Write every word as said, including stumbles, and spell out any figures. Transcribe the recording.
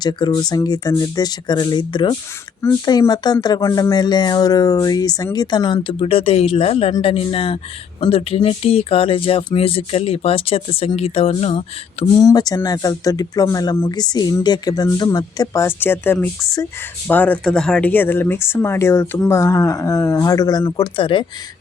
ಸಂಗೀತ ನಿರ್ದೇಶಕರೆಲ್ಲ ಇದ್ದರು ಅಂತ. ಈ ಮತಾಂತರಗೊಂಡ ಮೇಲೆ ಅವರು ಈ ಸಂಗೀತನ ಅಂತೂ ಬಿಡೋದೇ ಇಲ್ಲ. ಲಂಡನ್ನಿನ ಒಂದು Trinity college of musically ಪಾಶ್ಚಾತ್ಯ ಸಂಗೀತವನ್ನು ತುಂಬ ಚೆನ್ನಾಗಿ ಕಲಿತು, ಡಿಪ್ಲೊಮ ಎಲ್ಲ ಮುಗಿಸಿ ಇಂಡಿಯಾಕ್ಕೆ ಬಂದು ಮತ್ತೆ ಪಾಶ್ಚಾತ್ಯ ಮಿಕ್ಸ್ ಭಾರತದ ಹಾಡಿಗೆ ಅದೆಲ್ಲ ಮಿಕ್ಸ್ ಮಾಡಿ ಅವರು ತುಂಬ ಹಾಡುಗಳನ್ನು ಕೊಡ್ತಾರೆ.